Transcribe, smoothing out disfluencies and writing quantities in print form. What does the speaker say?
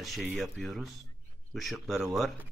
Şeyi yapıyoruz. Işıkları var.